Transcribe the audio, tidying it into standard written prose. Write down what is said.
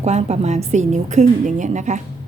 กว้างประมาณ 4 นิ้วครึ่งอย่างเงี้ยนะคะ